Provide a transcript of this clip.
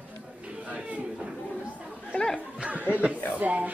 Hello. Hello.